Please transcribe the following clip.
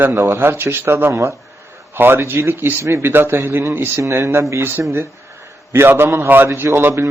De var. Her çeşit adam var. Haricilik ismi bidat ehlinin isimlerinden bir isimdir. Bir adamın harici olabilmesi